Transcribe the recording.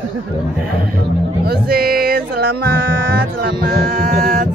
Usin, selamat, selamat.